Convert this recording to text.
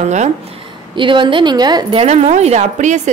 இது வந்து நீங்கள் தினமும் இதை அப்படியே.